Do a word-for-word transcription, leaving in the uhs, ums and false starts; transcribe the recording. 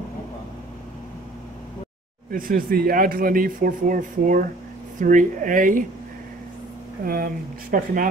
This is the Agilent E four four four three A um, spectrum.